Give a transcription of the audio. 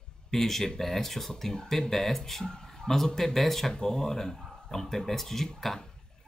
PGBest, eu só tenho PBest, mas o PBest agora é um PBest de K.